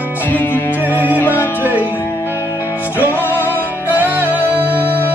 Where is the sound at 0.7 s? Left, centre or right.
Right.